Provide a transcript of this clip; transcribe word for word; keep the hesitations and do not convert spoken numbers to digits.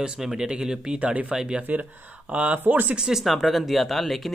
उसमें MediaTek Helio P thirty five या फिर फोर सिक्सटी स्नैपड्रैगन दिया था, लेकिन।